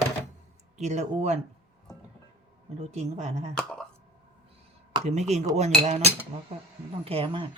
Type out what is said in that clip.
กินแล้วอ้วน ไม่รู้จริงหรือเปล่านะคะ ถึงไม่กินก็อ้วนอยู่แล้วเนาะเราก็ไม่ต้องแคร์มาก